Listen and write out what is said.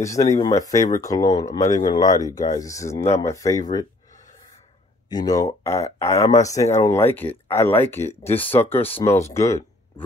This isn't even my favorite cologne. I'm not even gonna lie to you guys. This is not my favorite. You know, I'm not saying I don't like it. I like it. This sucker smells good.